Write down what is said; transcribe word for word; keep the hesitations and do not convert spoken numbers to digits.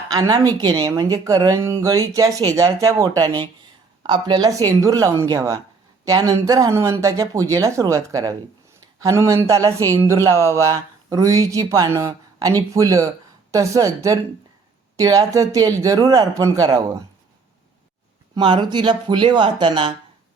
अनामिकेने म्हणजे करंगळीच्या शेजारच्या बोटाने आपल्याला सेंदूर लावून घ्यावा. त्यानंतर हनुमंताच्या पूजेला सुरुवात करावी. हनुमंताला सेंदूर लावावा, रुईची पानं आणि फुलं, तसंच जर तिळाचं तेल जरूर अर्पण करावं. मारुतीला फुले वाहताना.